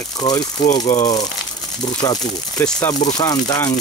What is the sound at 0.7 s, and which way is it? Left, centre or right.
Speech, left.